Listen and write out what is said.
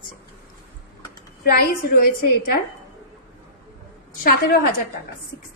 Price রয়েছে এটার 17,000 টাকা। 6।